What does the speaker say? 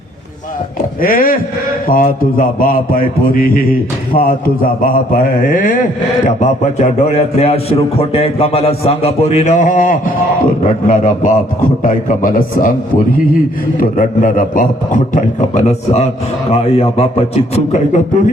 ए, हा तुझा बाप आहे पोरी, हा तुझा बाप आहे. त्या बापाच्या डोळ्यातले अश्रू खोटे आहेत का मला सांगा पोरीनो? तो रडणारा बाप खोटा आहे का मला सांग पोरी? तो रडणारा बाप खोटा आहे का मला सांग? काय या बापाची चूक आहे का पोरी?